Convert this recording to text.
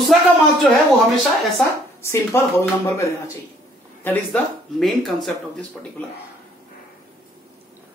दूसरा का मास जो है वो हमेशा ऐसा simple whole number में रहना चाहिए। That is the main concept of this particular.